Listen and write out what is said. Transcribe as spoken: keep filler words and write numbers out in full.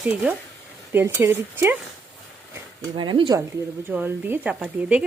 এই যে তেল ছেড়ে দিচ্ছে। এবার আমি জল দিয়ে দেবো, জল দিয়ে চাপা দিয়ে দেখে।